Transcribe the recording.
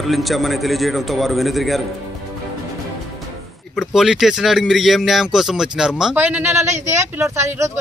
తరలించామని తెలియజేయడంతో వారు వెనుదిరిగారు. ఇప్పుడు police station అడిగి మీరు ఏం న్యాయం కోసం వచ్చినారమ్మా? పోయిన నెలలో ఇదే పిల్లడు సార్, ఈ రోజు.